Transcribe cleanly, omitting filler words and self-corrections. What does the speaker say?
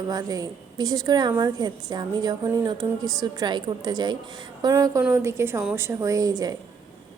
বাজেই। বিশেষ করে আমার ক্ষেত্রে, আমি যখনই নতুন কিছু ট্রাই করতে যাই, কোনো না কোনো দিকে সমস্যা হয়েই যায়।